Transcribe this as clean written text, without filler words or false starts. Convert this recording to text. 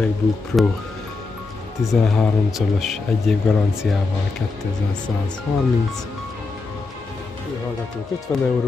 MacBook Pro 13 colos, egy év garanciával 2130. Fülhallgatók 50 euró.